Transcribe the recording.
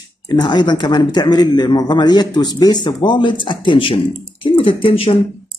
انها أيضا كمان بتعمل المنظمة ديت to space the world's attention. كلمة attention.